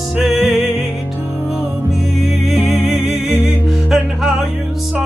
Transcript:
Say to me, and how you saw.